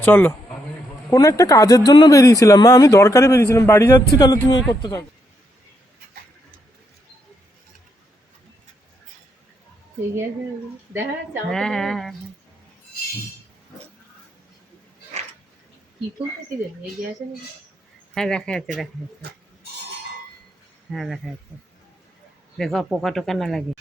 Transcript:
চলো, কোনো একটা কাজের জন্য বেরিয়েছিলাম মা, আমি দরকারে বেরিয়েছিলাম, বাড়ি যাচ্ছি, তাহলে তুমি এই করতে থাকো। ঠিক আছে, দেখা যাচ্ছে আমাকে? হ্যাঁ। কি ফুল কি জানি এগিয়ে আসে নাকি? হ্যাঁ, দেখা যাচ্ছে, দেখা যাচ্ছে। হ্যাঁ, দেখা যাচ্ছে। দেখো, পোকা টোকা না লাগে।